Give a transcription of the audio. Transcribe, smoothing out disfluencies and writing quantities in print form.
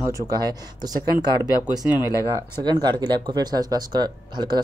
हो चुका है। तो सेकंड कार्ड भी आपको इसी में मिलेगा। सेकंड कार्ड के लिए आपको फिर से आसपास का हल्का सा।